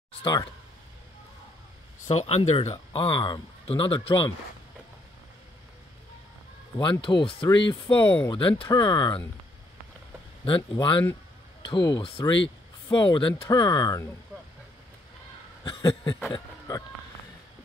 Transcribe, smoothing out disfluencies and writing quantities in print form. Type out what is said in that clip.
Start. So under the arm, do not jump. 1, 2, 3, 4, then turn. Then 1, 2, 3, 4, then turn.